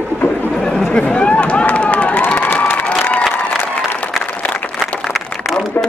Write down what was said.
हम।